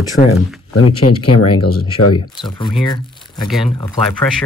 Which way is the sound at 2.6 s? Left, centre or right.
Centre.